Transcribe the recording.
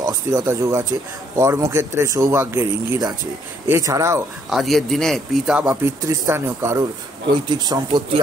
অস্থিরতা যোগ আছে। কর্মক্ষেত্রে সৌভাগ্যের ইঙ্গিত আছে। এছাড়াও আজকের দিনে পিতা বা পিতৃস্থানীয় কারোর পৈতৃক সম্পত্তি।